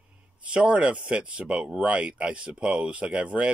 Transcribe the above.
Sort of fits about right, I suppose. Like, I've read